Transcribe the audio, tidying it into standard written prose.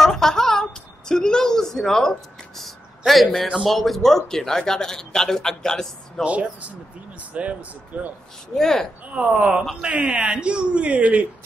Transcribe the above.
Haha, to the lose, you know. Hey man, I'm always working. I gotta, you know. Jefferson the Demon Slayer was a girl. Yeah. Oh man, you really.